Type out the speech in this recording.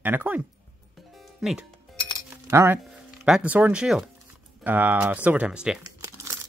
And a coin. Neat. Alright, back to Sword and Shield. Silver Tempest, yeah.